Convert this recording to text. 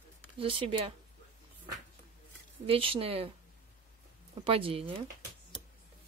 За себя. Вечные нападения.